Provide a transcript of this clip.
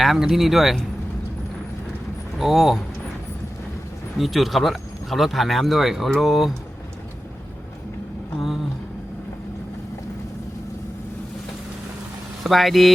น้ำกันที่นี่ด้วย โอ้ มีจุดขับรถผ่านน้ำด้วย โอโล สบายดี